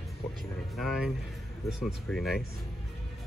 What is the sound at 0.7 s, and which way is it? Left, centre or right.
Speech, centre.